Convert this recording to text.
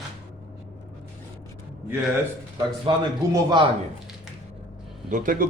jest tak zwane gumowanie. Do tego